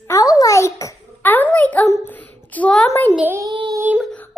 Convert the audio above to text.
I would like draw my name.